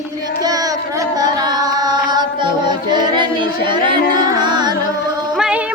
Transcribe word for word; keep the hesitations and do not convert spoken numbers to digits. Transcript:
चक्रधरा तव चरणी शरण आलो. महिमा.